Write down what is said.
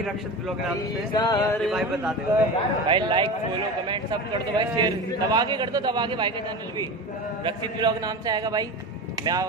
रक्षित blog नाम से ये भाई बता दे। भाई like follow comment सब कर दो भाई, शेयर दबा के कर दो, दबा के भाई का चैनल भी रक्षित ब्लॉग नाम से आएगा भाई। मैं।